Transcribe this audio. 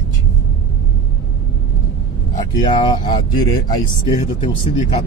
Aqui à esquerda tem o Sindicato.